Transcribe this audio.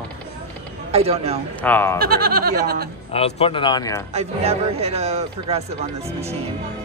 I don't know. Oh, yeah. I was putting it on you. I've never hit a progressive on this machine.